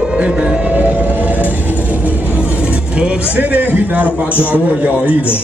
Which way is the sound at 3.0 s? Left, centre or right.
Right.